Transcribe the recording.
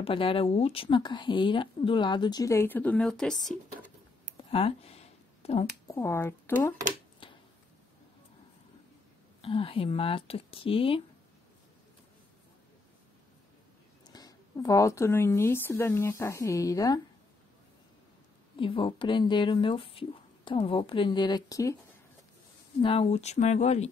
Trabalhar a última carreira do lado direito do meu tecido, tá? Então, corto, arremato aqui, volto no início da minha carreira e vou prender o meu fio. Então, vou prender aqui na última argolinha.